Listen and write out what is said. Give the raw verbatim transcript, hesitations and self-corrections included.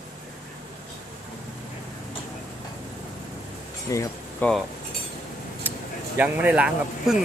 นี่ครับก็ ยังไม่ได้ล้างครับเพิ่ง